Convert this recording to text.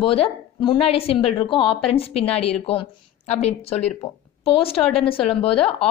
போது முன்னாடி சிம்பிள் இருக்கும், ஆப்பரன்ஸ் பின்னாடி இருக்கும் அப்படின்னு சொல்லியிருப்போம். போஸ்ட் ஆர்டர்னு சொல்லும்போது.